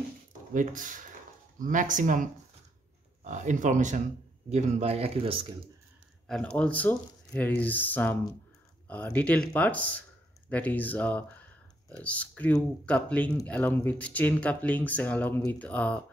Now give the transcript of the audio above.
With maximum information given by Accurascale. And also here is some detailed parts, that is screw coupling along with chain couplings and along with